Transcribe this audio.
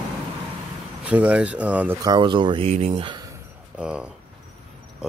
So guys, the car was overheating.